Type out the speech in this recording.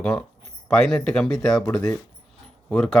18 கம்பி தேவைப்படுது. ஒரு.